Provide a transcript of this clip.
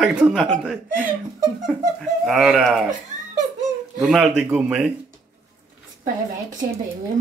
McDonaldy. Dobra. Donaldy gumy. W Peweksie były.